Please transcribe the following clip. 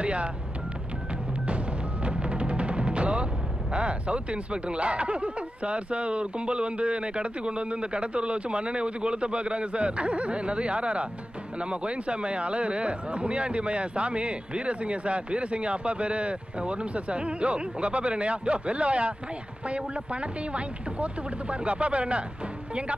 சரியா? Hello, south இன்ஸ்பெக்டருங்களா? Sir sir, ஒரு கும்பல் வந்து என்னை கடத்தி கொண்டு வந்து இந்த கடத்தூர்ல வச்சு மண்ணெண்ணெய் ஊத்தி கொளுத்த பாக்குறாங்க சார். என்னது யாராரா? நம்ம கோயின்சாமி மையன் அழகரு, முனியாண்டி மையன் சாமி, வீரசிங்க சார். வீரசிங்க அப்பா பேரு, ஒரு நிமிஷம் சார். யோ, உங்க அப்பா பேரு என்னையா? யோ, வெளில வாயா. பைய உள்ள பணத்தையும் வாங்கிட்டு கோத்து விடுது பாரு. உங்க அப்பா பேர் என்ன? எங்க.